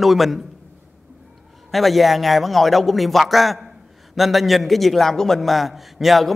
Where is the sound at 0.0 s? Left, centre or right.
Centre.